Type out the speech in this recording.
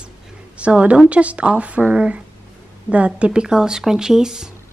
So don't just offer the typical scrunchies.